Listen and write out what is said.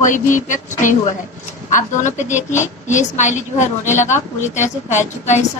कोई भी इफेक्ट नहीं हुआ है। आप दोनों पे देखिए, ये स्माइली जो है रोने लगा, पूरी तरह से फैल चुका है।